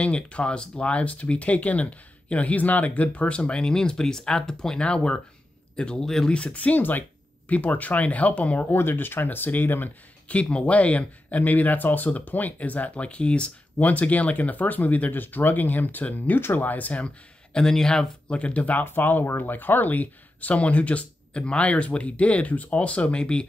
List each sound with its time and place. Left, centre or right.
0.0 s speech: left
6.3 s speech: left
8.7 s speech: left
10.2 s speech: left
18.3 s speech: left
18.9 s speech: left